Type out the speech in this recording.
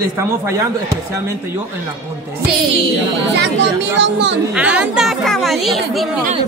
Estamos fallando, especialmente yo en la puntería. Sí, se ha comido un montón. Anda acabadísimo.